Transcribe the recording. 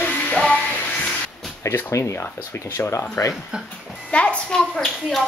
The office. I just cleaned the office. We can show it off, right? That small part's the office.